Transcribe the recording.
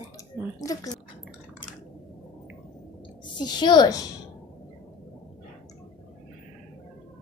Look. Si Shush.